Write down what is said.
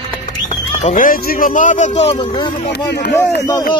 Po ngrej çikë më marrë dorë, ngrej më ta marrë më dorë.